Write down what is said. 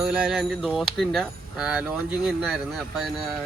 എന്റെ ദോസ്തിന്റെ ലോഞ്ചിങ് ഇന്നായിരുന്നു. അപ്പം അതിന്